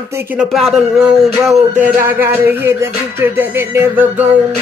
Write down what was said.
Thinking about the long road that I gotta hit, the future that it never gonna.